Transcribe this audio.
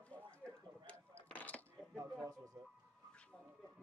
How close was it?